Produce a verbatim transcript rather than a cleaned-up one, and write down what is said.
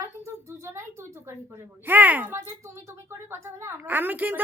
কিন্তু দুজনাই তুই তুকারি করে বলি। হ্যাঁ। ও আমাদের তুমি তুমি করে কথা বলে, আমরা আমি কিন্তু।